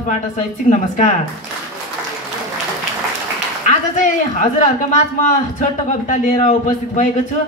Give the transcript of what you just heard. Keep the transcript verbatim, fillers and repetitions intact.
बाट शैक्षिक नमस्कार। आज चाहिँ हजुरहरूका माझ म छोटो कविता लिएर उपस्थित भएको छु।